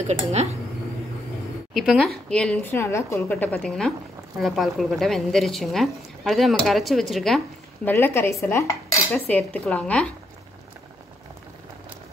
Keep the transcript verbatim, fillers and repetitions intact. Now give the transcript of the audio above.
கட்டுங்க. இப்போங்க ஏழு நிமிஷம் நல்லா கொழுக்கட்டை பார்த்திங்கன்னா நல்லா பால் கொழுக்கட்டை வெந்துருச்சுங்க. அடுத்து நம்ம கரைச்சி வச்சுருக்க வெள்ளை கரைசலை இப்போ சேர்த்துக்கலாங்க.